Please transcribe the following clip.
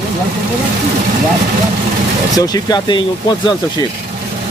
Seu Chico já tem quantos anos, seu Chico?